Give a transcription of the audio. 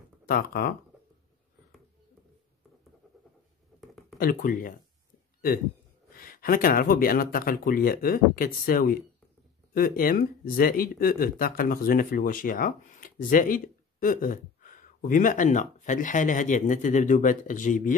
الطاقة الكلية E. حنا كنعرفوا بأن الطاقة الكلية E كتساوي EM زائد EE، الطاقة المخزونة في الوشيعة زائد EE. وبما أن في هذه الحالة هذه عندنا التذبذبات الجيبية.